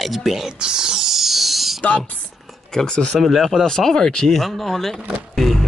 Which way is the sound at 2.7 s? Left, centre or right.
Centre.